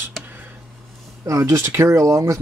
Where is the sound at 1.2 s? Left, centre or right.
Right.